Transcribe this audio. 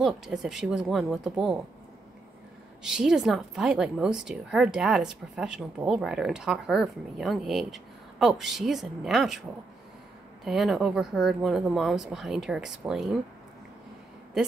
Looked as if she was one with the bull. She does not fight like most do. Her dad is a professional bull rider and taught her from a young age. Oh, she's a natural, Diana overheard one of the moms behind her explain. This